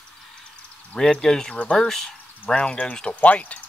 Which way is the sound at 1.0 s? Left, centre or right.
Centre.